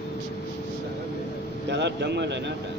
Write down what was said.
Dalar dama la na ta.